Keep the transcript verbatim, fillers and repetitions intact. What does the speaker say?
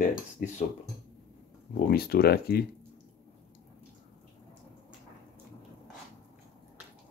Colheres de sopa. Vou misturar aqui.